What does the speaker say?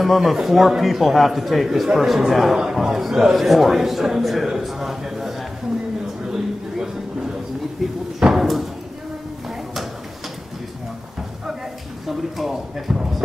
Minimum of 4 people have to take this person down on these steps. 4. We need people to shoulders. Okay. Somebody call.